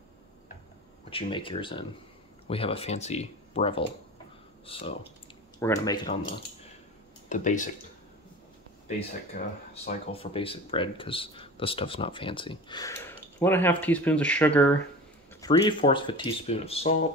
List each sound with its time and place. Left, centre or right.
1.1 s speech: centre
7.2 s speech: left
9.8 s speech: centre